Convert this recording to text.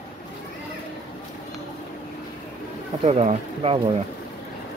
Hat er da, Laber.